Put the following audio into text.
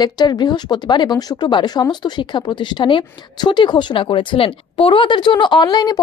Collector বৃহস্পতিবার এবং শুক্রবার সমস্ত শিক্ষা প্রতিষ্ঠানে ছুটি ঘোষণা করেছিলেন। পড়ুয়াদের জন্য অনলাইনে।